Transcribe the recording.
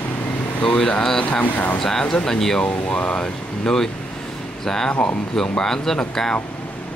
Tôi đã tham khảo giá rất là nhiều nơi, giá họ thường bán rất là cao.